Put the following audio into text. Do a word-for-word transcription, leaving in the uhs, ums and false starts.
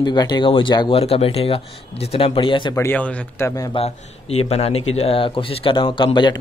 भी बैठेगा वो जैगुआर का बैठेगा। जितना बढ़िया से बढ़िया हो सकता है मैं ये बनाने की कोशिश कर रहा हूँ कम बजट।